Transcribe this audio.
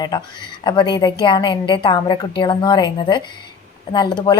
കേട്ടോ. അപ്പോൾ ഇതൊക്കെയാണ് എന്റെ താമരക്കുട്ടികളെന്ന് പറയുന്നത്. നല്ലതുപോലെ.